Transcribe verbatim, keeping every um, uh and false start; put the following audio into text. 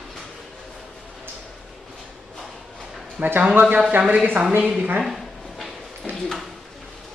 मैं चाहूँगा कि आप कैमरे के सामने ही दिखाएं। जी।